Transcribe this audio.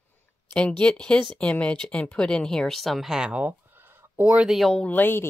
and get his image and put in here somehow, or the old lady.